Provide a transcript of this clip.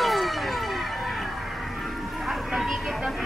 Nagdikit daw.